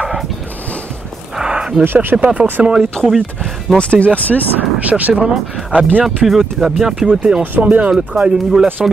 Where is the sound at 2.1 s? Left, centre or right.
Right.